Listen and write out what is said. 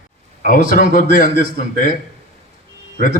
అవసరం కొద్దీ అందిస్తుంటే ప్రతి.